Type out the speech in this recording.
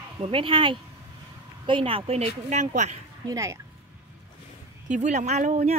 1m2. Cây nào cây nấy cũng đang quả như này ạ. Thì vui lòng alo nhá.